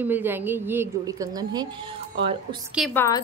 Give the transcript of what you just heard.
मिल जाएंगे। ये एक जोड़ी कंगन है। और उसके बाद।